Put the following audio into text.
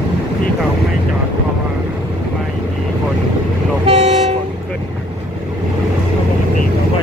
ที่เขาไม่จอดเพราะว่าไม่มีคนลงคนขึ้น ปกติเขาก็